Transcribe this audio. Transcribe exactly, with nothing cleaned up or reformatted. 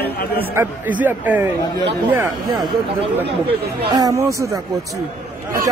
Is, uh, is it? Uh, yeah, yeah, just Dapo. I am also Dapo too. I can.